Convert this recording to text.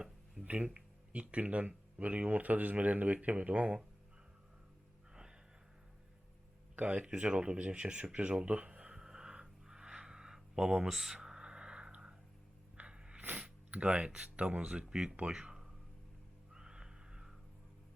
Dün ilk günden böyle yumurta dizmelerini beklemiyordum ama gayet güzel oldu, bizim için sürpriz oldu. Babamız gayet damızlık, büyük boy.